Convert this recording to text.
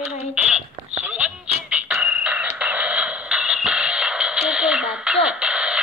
소환 준비. 그거 맞죠?